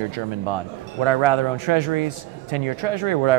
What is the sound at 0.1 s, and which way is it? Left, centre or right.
Speech, right.